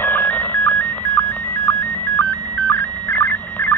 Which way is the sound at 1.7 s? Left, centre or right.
Left.